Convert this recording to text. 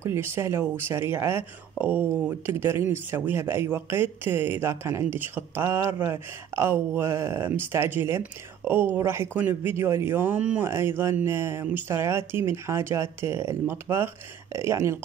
كلش سهلة وسريعة وتقدرين تسويها بأي وقت إذا كان عندك خطار أو مستعجلة. وراح يكون بفيديو اليوم أيضا مشترياتي من حاجات المطبخ، يعني.